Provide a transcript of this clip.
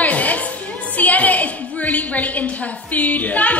This Sienna is really, really into her food. Yeah.